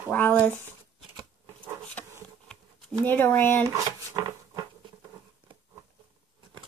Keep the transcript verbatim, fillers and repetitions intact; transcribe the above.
Growlithe, Nidoran.